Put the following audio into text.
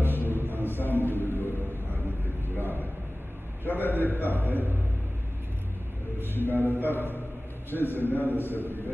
Ansamblurilor arhitecturale. Și avea dreptate și mi-a arătat ce însemnează să privești.